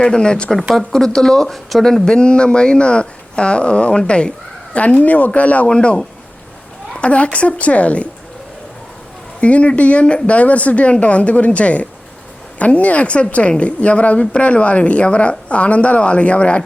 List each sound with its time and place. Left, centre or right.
0.0 s speech: centre
0.7 s speech: centre; by 8.0 s left
9.4 s speech: left